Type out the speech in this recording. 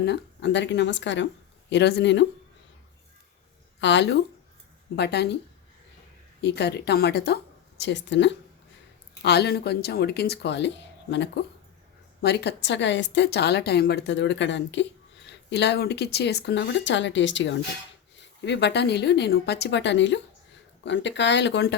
అందరికీ నమస్కారం. ఈరోజు నేను ఆలు బఠానీ ఈ కర్రీ టమాటాతో చేస్తున్నా. ఆలును కొంచెం ఉడికించుకోవాలి మనకు, మరి కచ్చగా వేస్తే చాలా టైం పడుతుంది ఉడకడానికి. ఇలా ఉడికిచ్చి వేసుకున్నా కూడా చాలా టేస్టీగా ఉంటుంది. ఇవి బఠానీలు, నేను పచ్చి బఠానీలు అంటే కాయలు కొంట.